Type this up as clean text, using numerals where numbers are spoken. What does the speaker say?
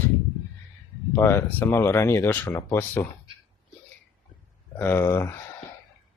Pa sam malo ranije došao na posao.